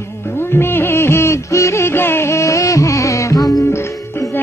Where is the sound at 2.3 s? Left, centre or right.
Left.